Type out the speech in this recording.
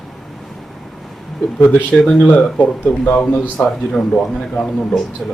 പ്രതിഷേധങ്ങൾ പുറത്ത് ഉണ്ടാവുന്ന ഒരു സാഹചര്യമുണ്ടോ? അങ്ങനെ കാണുന്നുണ്ടോ ചില?